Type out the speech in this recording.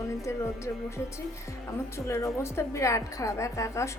রোদ্রে বসেছি। আমার চুলের অবস্থা বিরাট খারাপ, একা একা।